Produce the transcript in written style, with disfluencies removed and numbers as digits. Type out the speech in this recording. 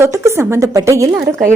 சொத்துக்கு சம்பந்தப்பட்ட எல்லாரும்.